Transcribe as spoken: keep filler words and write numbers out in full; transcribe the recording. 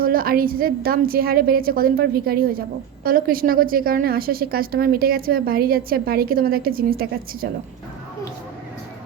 হলো। আর রিচার্জের দাম যে হারে বেড়েছে, কদিন পর ভিখারি হয়ে যাবো। চলো, কৃষ্ণনগর যে কারণে আসা সেই কাজটা আমার মিটে গেছে। এবার বাড়ি যাচ্ছি, আর বাড়ি গিয়ে তোমাদের একটা জিনিস দেখাচ্ছি, চলো।